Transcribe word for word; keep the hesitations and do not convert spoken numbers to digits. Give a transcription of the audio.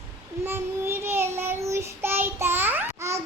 ನನ್ನ ವಿಡಿಯೋ ಎಲ್ಲರಿಗೂ ಇಷ್ಟ ಆಯ್ತಾ?